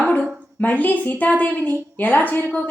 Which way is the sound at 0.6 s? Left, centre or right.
Left.